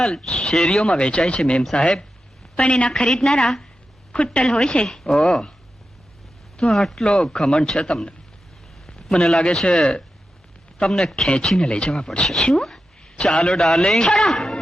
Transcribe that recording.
શેરીઓમાં વેચાય છે મેમ સાહેબ. પણ એના ખરીદનારા ખુટ્ટલ હોય છે. ઓ, તો આટલો ઘમંડ છે તમને. મને લાગે છે તમને ખેંચીને લઈ જવા પડશે. શું? ચાલો ડાર્લિંગ. છોડો.